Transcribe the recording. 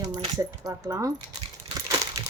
அம்மன் set பார்க்கலாம்.